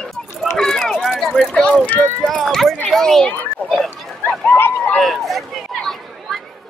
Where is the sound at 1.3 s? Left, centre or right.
Centre.